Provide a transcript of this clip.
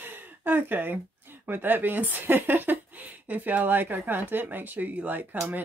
Okay, with that being said, if y'all like our content, make sure you like, comment,